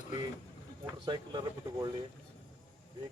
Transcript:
Motor cycle ಬಿಟ್ಟುಕೊಳ್ಳಿ.